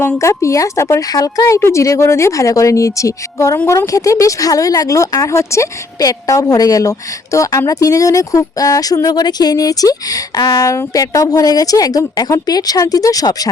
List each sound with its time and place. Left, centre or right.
0.2 s speech: left
1.0 s a woman's voice: left
6.0 s a woman's voice: left